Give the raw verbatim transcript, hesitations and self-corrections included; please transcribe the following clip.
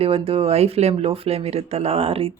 ಒಂದು high flame, low flame ಇರುತ್ತಲ್ಲ, ಆ ರೀತಿ.